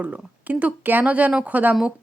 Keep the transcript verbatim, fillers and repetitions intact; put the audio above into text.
কিন্তু কেন যেন খোদা মুখ।